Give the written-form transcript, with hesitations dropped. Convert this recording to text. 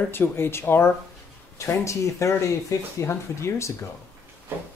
To HR 20, 30, 50, 100 years ago.